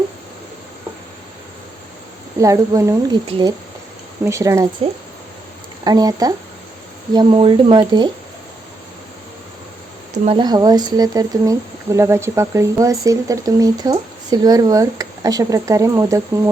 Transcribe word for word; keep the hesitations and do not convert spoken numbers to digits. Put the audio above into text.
लाडू बनवून घेतलेत मिश्रणाचे. आणि आता या मोल्डमध्ये तुम्हाला हवं असलं तर तुम्ही गुलाबाची पाकळी, हवं असेल तर तुम्ही इथं सिल्वर वर्क अशा प्रकारे मोदक.